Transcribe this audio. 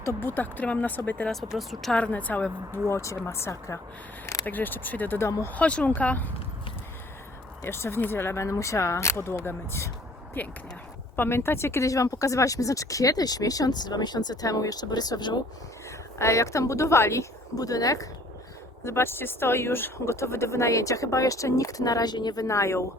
To w butach, które mam na sobie teraz, po prostu czarne, całe w błocie, masakra. Także jeszcze przyjdę do domu. Chodź, Lunka. Jeszcze w niedzielę będę musiała podłogę myć. Pięknie. Pamiętacie, kiedyś Wam pokazywaliśmy, znaczy kiedyś, miesiąc, 2 miesiące temu, jeszcze Borysław żył, jak tam budowali budynek. Zobaczcie, stoi już gotowy do wynajęcia. Chyba jeszcze nikt na razie nie wynajął.